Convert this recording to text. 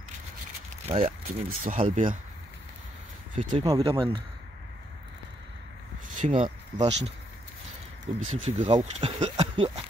Naja, zumindest so halb her. Vielleicht soll ich mal wieder meinen Finger waschen. So ein bisschen viel geraucht.